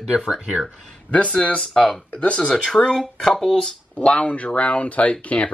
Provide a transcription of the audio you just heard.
Different here. This is a true couples lounge around type camper.